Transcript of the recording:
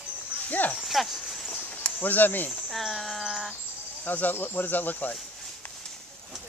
Yeah. Trust. What does that mean? How's that? What does that look like?